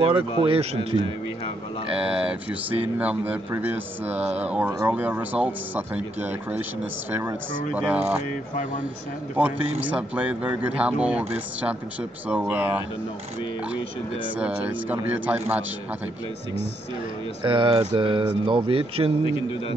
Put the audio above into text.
What a Croatian team. If you've seen on the previous or earlier results, I think Croatian is favorites, but both teams have played very good handball this championship, so it's going to be a tight match, I think. The Norwegian.